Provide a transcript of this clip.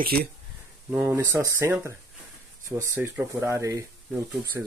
Aqui no Nissan Sentra, se vocês procurarem aí no YouTube, vocês